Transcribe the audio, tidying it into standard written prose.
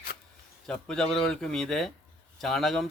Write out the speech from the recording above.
ചപ്പുചവറുകൾക്ക് മീതെ ചാണകം.